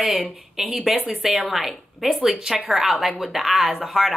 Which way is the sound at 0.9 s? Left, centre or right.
Right.